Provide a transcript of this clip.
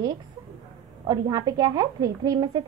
6 और यहाँ पे क्या है 3, 3 में से।